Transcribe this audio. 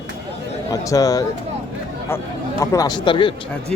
আচ্ছা, আপনার 80 টার্গেট? জি।